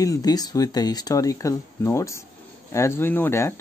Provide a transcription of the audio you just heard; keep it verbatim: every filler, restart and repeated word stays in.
This with the historical notes. As we know that.